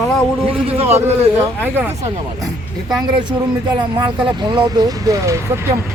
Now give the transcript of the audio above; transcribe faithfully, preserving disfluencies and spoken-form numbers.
मला उडवडी मी चुकीचं वागलेलं आहे का? ऐका ना. ते सांगा मला. हे काँग्रेस शोरूम, मी त्याला मालकाला फोन लावतो, द- सत्यम.